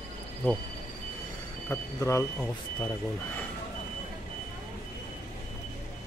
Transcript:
No. Cathedral of Tarragona.